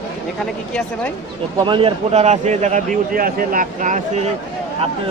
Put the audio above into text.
এখানে কি কি আছে ভাই? কমানিয়ার পোটার আছে, জায়গা বিউটি আছে, লাক্কা আছে, আপনার।